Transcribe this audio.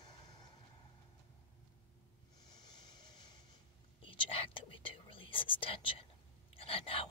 Each act that we do releases tension, and I now